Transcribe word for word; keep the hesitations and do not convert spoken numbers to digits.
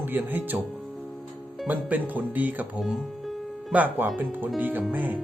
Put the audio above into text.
เรียนให้จบ มันเป็นผลดีกับผม มากกว่าเป็นผลดีกับแม่